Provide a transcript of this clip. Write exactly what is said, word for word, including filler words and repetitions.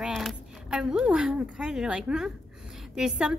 I, ooh, cards are like, hmm. There's something.